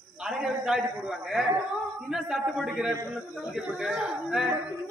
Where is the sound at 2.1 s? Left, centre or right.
Centre.